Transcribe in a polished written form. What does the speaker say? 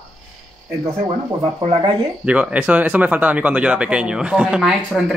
Entonces, bueno, pues vas por la calle. Digo, eso me faltaba a mí cuando yo era pequeño. Con el maestro entre